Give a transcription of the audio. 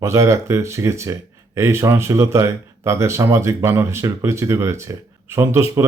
বজায় রাখতে শিখেছে। এই সহনশীলতাই তাদের সামাজিক বানর হিসেবে পরিচিত করেছে। সন্তোষপুর।